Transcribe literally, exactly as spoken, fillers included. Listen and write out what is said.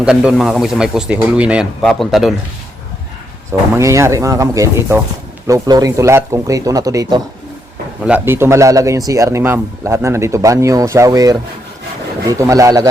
Hanggang doon, mga kamukil, sa may poste, hallway na yan, papunta doon. So, ang mangyayari, mga kamukil, ito, low flooring to lahat, konkreto na to dito. Wala, dito malalagay yung C R ni ma'am. Lahat na nandito, banyo, shower. Dito malalagay.